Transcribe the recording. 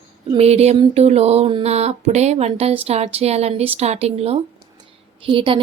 Medium to లో ఉన్నప్పుడే వంట స్టార్ట్ చేయాలండి. స్టార్టింగ్లో హీట్ అనేది.